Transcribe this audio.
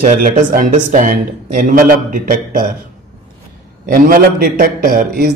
Let us understand envelope detector. Envelope detector is